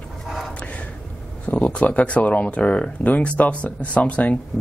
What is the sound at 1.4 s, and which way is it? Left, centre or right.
Speech, left.